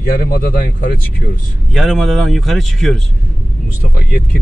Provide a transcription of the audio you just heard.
Yarımadadan yukarı çıkıyoruz. Yarımadadan yukarı çıkıyoruz. Mustafa Yetkin.